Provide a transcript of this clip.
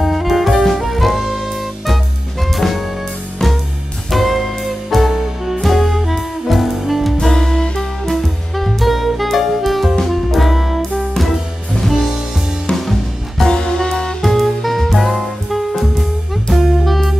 (no speech)